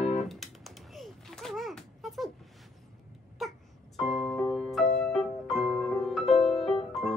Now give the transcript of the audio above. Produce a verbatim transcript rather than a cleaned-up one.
Let's swing. Go.